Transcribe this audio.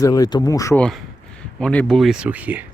Тому що вони були сухі.